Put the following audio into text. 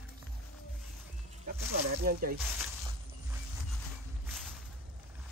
Rất là đẹp nha anh chị.